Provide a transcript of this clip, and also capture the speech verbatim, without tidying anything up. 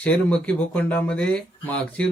शेरमखी भूखंडामध्ये मागची.